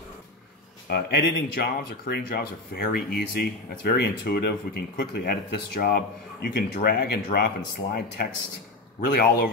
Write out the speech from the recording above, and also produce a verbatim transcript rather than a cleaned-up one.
Uh, editing jobs or creating jobs are very easy. It's very intuitive. We can quickly edit this job. You can drag and drop and slide text really all over.